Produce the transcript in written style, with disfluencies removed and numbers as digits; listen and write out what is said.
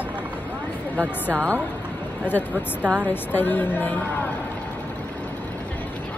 Вокзал, этот вот старый, старинный.